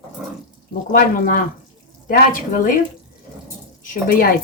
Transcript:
Буквально на 5 хвилин, щоб яйця.